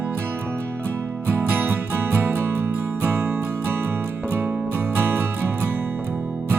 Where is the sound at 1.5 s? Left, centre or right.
Right.